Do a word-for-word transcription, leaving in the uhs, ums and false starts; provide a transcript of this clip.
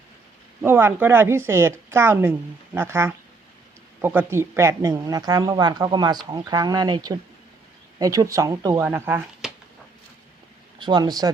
เมื่อวานก็ได้พิเศษ เก้าหนึ่ง นะคะ ปกติ แปดหนึ่ง นะคะ เมื่อวานเขาก็มาสองครั้งนะในชุด ในชุดสองตัวนะคะ ส่วนส